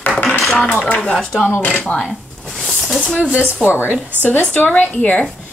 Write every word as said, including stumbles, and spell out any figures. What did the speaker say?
Donald, oh gosh, Donald was flying. Let's move this forward. So this door right here.